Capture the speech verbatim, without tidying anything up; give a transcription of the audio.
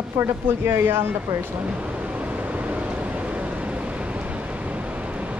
For the pool area ang the person.